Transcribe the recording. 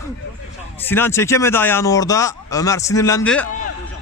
Sinan çekemedi ayağını orada. Ömer sinirlendi.